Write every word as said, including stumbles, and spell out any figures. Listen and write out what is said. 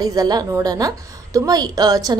ಎಲ್ಲ ನೋಡೋಣ. ತುಂಬ ಚೆನ್ನಾಗಿ.